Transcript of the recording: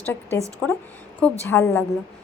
Test করে খুব ঝাল লাগলো।